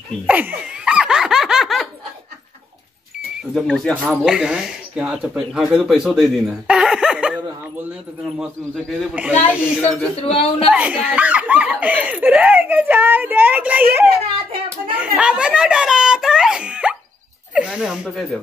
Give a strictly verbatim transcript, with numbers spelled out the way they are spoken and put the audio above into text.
तो जब मौसिया हाँ बोल दे हैं कि हाँ अच्छा हाँ कह दो पैसों दे देना है, अगर हाँ बोल रहे हैं तो फिर हम मौसी उनसे कह दे। रे के जाए देख ले ये अपना डराता है। नहीं नहीं हम तो कह दे।